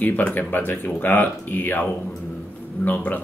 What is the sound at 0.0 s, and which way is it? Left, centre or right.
Speech, left.